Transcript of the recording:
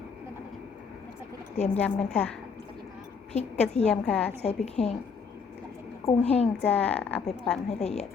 เตรียมยำกันค่ะ พริกกระเทียมค่ะ ใช้พริกแห้ง กุ้งแห้งจะเอาไปปั่นให้ละเอียด